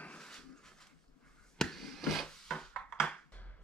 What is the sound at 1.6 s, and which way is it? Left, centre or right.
Wood, centre.